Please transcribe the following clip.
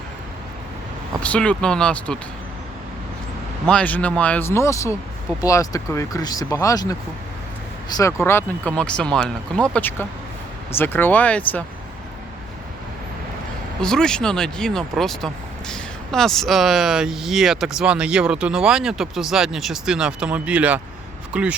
Абсолютно у нас тут майже немає зносу по пластиковій кришці багажнику. Все акуратненько, максимально. Кнопочка закривається. Зручно, надійно, просто. У нас є так зване євротонування, тобто задня частина автомобіля включно.